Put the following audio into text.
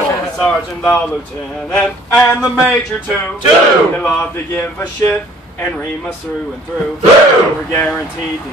The sergeant, the lieutenant, and the major too. They love to give a shit and ream us through and through. We're guaranteed to